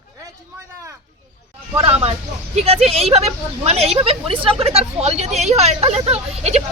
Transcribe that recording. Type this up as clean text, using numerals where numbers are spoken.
করা আমার ঠিক আছে। এইভাবে মানে এইভাবে পরিশ্রম করে তার ফল যদি এই হয়, তাহলে তো এই যে।